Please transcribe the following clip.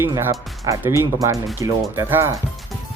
วิ่งนะครับ อาจจะวิ่งประมาณ 1 กิโล แต่ถ้า